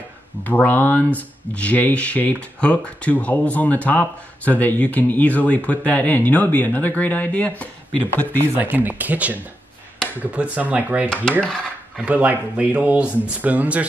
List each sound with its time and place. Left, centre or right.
0.4 s speech: left
8.5 s speech: right